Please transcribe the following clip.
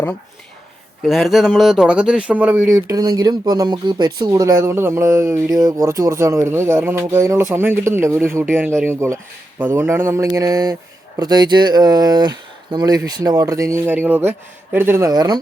കാരണം നേരത്തെ നമ്മൾ തുടക്കത്തിൽ ഇഷ്ടംപോലെ വീഡിയോ ഇട്ടിരുന്നെങ്കിലും ഇപ്പോൾ നമുക്ക് പെറ്റ്സ് കൂടുതലായതുകൊണ്ട് നമ്മൾ വീഡിയോ കുറച്ച് കുറച്ചാണ് വരുന്നത്. കാരണം നമുക്ക് അതിനുള്ള സമയം കിട്ടുന്നില്ല വീഡിയോ ഷൂട്ട് ചെയ്യാനും കാര്യങ്ങൾക്കുള്ള. അപ്പോൾ അതുകൊണ്ടാണ് നമ്മളിങ്ങനെ പ്രത്യേകിച്ച് നമ്മൾ ഈ ഫിഷിന്റെ വാട്ടർ ചേഞ്ചിങ് കാര്യങ്ങളൊക്കെ എടുത്തിരുന്നത്. കാരണം.